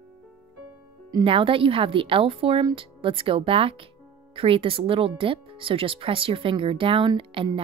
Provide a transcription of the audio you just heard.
Now that you have the L formed, let's go back, create this little dip, so just press your finger down, and